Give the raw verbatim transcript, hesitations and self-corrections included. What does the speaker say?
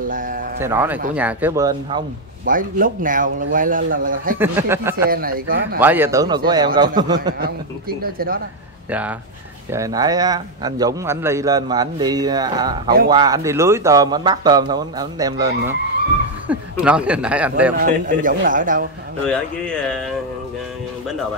Là xe đỏ này của nhà kế bên không? Bởi lúc nào là quay lên là, là thấy cũng cái chiếc xe này có nè. Bởi vậy tưởng là của em không? Không, chiếc đó xe đó đó. Dạ. Rồi nãy á, anh Dũng ảnh đi lên mà ảnh đi à, hôm qua ảnh đi lưới tôm, ảnh bắt tôm xong ảnh, ảnh đem lên nữa. Nói nãy anh đem. Anh, anh Dũng là ở đâu? Tôi ở dưới uh, bến đò.